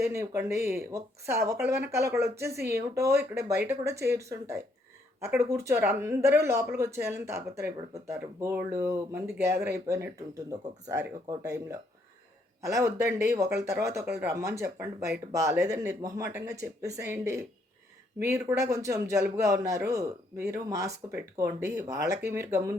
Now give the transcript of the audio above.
చేయనివ్వకండి. ఒకళ్ళ వెనకాల ఒకళ్ళు వచ్చేసి ఏమిటో ఇక్కడ బయట కూడా చైర్స్ ఉంటాయి, అక్కడ కూర్చోరు. అందరూ లోపలికి వచ్చేయాలని తాపత్రయపడిపోతారు. బోల్డు మంది గ్యాదర్ అయిపోయినట్టు ఉంటుంది ఒక్కొక్కసారి ఒక్కో టైంలో. అలా వద్దండి, ఒకళ్ళ తర్వాత ఒకళ్ళు రమ్మని చెప్పండి. బయట బాగాలేదని నిర్మోహమాటంగా చెప్పేసేయండి. మీరు కూడా కొంచెం జలుబుగా ఉన్నారు, మీరు మాస్క్ పెట్టుకోండి. వాళ్ళకి మీరు గమ్మున.